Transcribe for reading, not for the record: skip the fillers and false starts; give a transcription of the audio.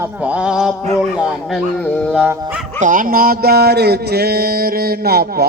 పాపుల నెల్ల తన దరి చేరిన.